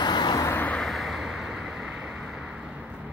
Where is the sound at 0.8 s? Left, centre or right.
Centre.